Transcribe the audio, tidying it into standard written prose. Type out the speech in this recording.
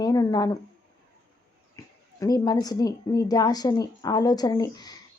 నేనున్నాను. నీ మనసుని, నీ ధ్యాసని, ఆలోచనని.